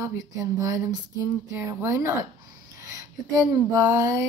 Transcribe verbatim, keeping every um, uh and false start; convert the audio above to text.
You can buy them skincare. Why not? You can buy.